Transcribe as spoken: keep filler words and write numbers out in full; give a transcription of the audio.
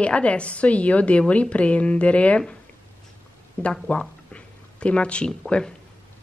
E adesso io devo riprendere da qua, tema cinque.